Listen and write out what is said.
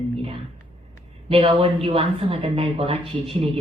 내가 원기 왕성하던 날과 같이 지내기.